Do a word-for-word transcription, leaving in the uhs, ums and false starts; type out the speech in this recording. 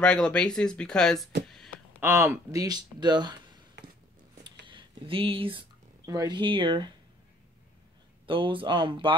Regular basis, because um these the these right here, those um